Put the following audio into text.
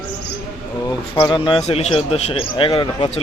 ও ফারান নয়াচল্লিশের উদ্দেশ্যে 11টা।